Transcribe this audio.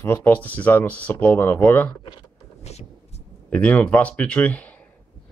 В поста си заедно с аплода на влога. Един от вас, пичуй.